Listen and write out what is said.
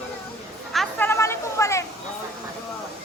আসসালামু আলাইকুম বলেন।